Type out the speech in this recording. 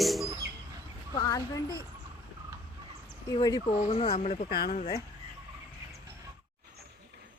പാൽവണ്ടി ഈ വഴി പോകുന്നത് നമ്മളിപ്പോൾ കാണുന്നത്.